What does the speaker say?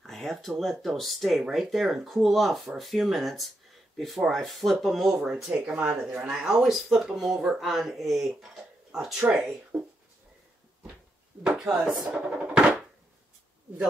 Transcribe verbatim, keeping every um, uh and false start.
I have to let those stay right there and cool off for a few minutes before I flip them over and take them out of there. And I always flip them over on a, a tray because the